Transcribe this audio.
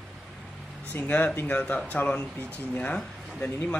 Sehingga tinggal calon bijinya, dan ini.